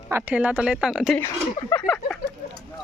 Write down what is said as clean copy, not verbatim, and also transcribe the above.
A thela to le tang thi.